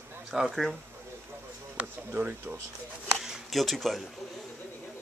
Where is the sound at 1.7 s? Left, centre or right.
Right.